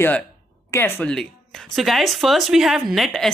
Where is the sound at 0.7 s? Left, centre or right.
Left.